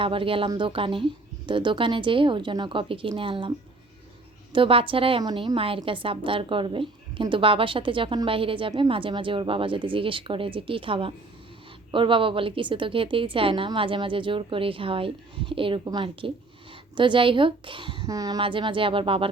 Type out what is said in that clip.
আবার গেলাম দোকানে। তো দোকানে যেয়ে ওর জন্য কফি কিনে আনলাম। তো বাচ্চারা এমনই মায়ের কাছে আবদার করবে, কিন্তু বাবার সাথে যখন বাইরে যাবে মাঝে মাঝে ওর বাবা যদি জিজ্ঞেস করে যে কী খাবা, ওর বাবা বলে কিছু তো খেতেই চায় না, মাঝে মাঝে জোর করে খাওয়াই, এরকম আর কি। তো যাই হোক, মাঝে মাঝে আবার বাবার।